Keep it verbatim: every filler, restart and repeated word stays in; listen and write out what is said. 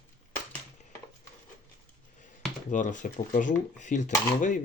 Зараз я покажу. Фільтр новий.